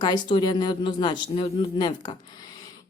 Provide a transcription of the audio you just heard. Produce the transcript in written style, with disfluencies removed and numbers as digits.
Історія неоднозначна, не однодневка.